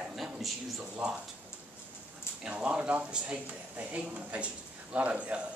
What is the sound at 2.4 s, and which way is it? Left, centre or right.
Speech, centre.